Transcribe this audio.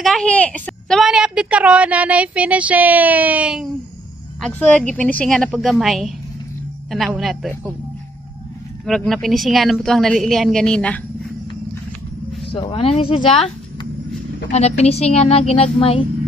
Gahi. Sa mga ni update karon nanay finishing. Agsud gifinishingan na paggamay. Tanaw na to. Murag na finishingan na butuang nalilian ganina. So ano ni si Ja? Ano finishingan na ginagmay.